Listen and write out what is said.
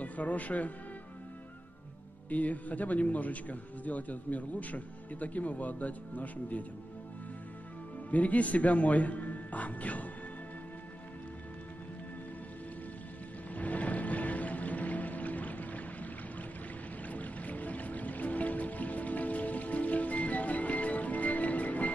Хорошие. И хотя бы немножечко сделать этот мир лучше и таким его отдать нашим детям. Береги себя, мой ангел.